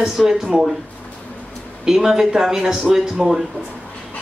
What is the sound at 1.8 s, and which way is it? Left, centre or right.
Speech, centre.